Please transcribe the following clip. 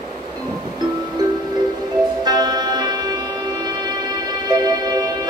(no speech)